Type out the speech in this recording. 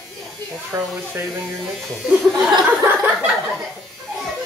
What's wrong with shaving your nipples?